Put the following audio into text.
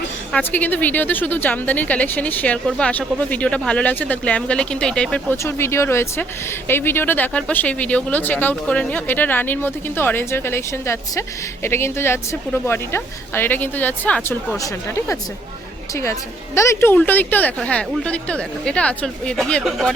আজকে কিন্তু ভিডিওতে শুধু জামদানির কালেকশনই শেয়ার করবো। আশা করবো ভিডিওটা ভালো লাগছে। The glam গার্লে কিন্তু এই টাইপের প্রচুর ভিডিও রয়েছে। এই ভিডিওটা দেখার পর সেই ভিডিওগুলো চেক আউট করে নিও। এটা রানির মধ্যে কিন্তু অরেঞ্জের কালেকশন যাচ্ছে। এটা কিন্তু যাচ্ছে পুরো বডিটা, আর এটা কিন্তু যাচ্ছে আঁচল পোর্শনটা, ঠিক আছে? ঠিক আছে দাদা, একটু উল্টো দিকটাও দেখো। হ্যাঁ, উল্টো দিকটাও দেখো। এটা আঁচল ইয়ে বডি।